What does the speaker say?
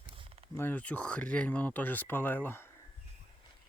Ну і цю хрень воно теж спалило.